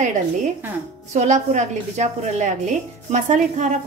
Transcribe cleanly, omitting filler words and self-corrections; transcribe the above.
ಸೈಡಲ್ಲಿ ಸೋಲಾಪುರ ಆಗಲಿ ಬಿಜಾಪುರಲ್ಲೇ ಆಗಲಿ ಮಸಾಲೆ ಖಾರ.